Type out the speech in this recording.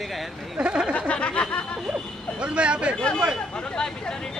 वरुण भाई यहाँ पे, वरुण भाई।